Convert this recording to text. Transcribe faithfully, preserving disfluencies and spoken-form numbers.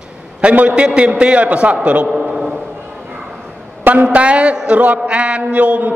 ហើយមួយទៀត ទៀមទីឲ្យប្រសពគោរព ប៉ុន្តែរាប់អានញោម។